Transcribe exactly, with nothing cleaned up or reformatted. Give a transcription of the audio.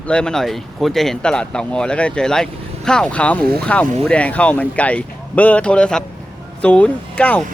เลยมาหน่อย คุณจะเห็นตลาดเต่างอยแล้วก็เจอร้านข้าวขาหมูข้าวหมูแดงข้าวมันไก่ เบอร์โทรศัพท์ ศูนย์ เก้า